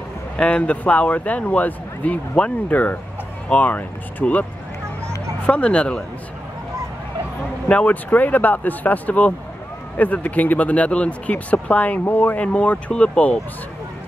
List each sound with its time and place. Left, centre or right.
0.4 s speech: centre
5.5 s speech: centre
7.6 s speech: left